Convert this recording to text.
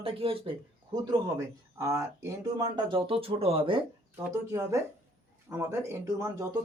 কি আসবে? ক্ষুদ্র হবে। আর এন টুর মানটা যত ছোট হবে তত কি হবে? আমাদের এন টুর মান যত